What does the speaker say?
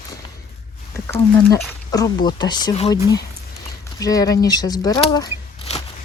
Така у мене робота сьогодні. Вже я раніше збирала.